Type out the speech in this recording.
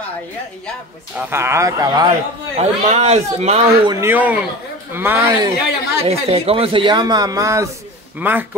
Y ya, pues. Ajá, cabal. Hay más unión, más, ¿cómo se llama? Más.